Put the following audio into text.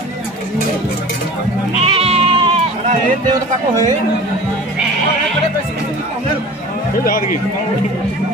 Para ele, tem outra pra correr. Cuidado aqui.